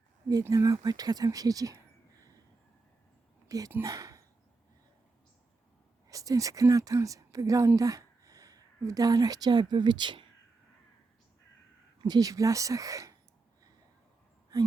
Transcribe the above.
Biedna małpeczka tam siedzi. Biedna. Z tęsknotą wygląda w dal. Chciałaby być gdzieś w lasach. A